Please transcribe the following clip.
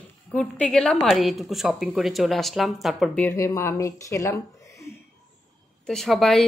ঘুরতে গেলাম আর এইটুকু শপিং করে চলে আসলাম। তারপর বের হয়ে মা মেয়ে খেলাম। তো সবাই।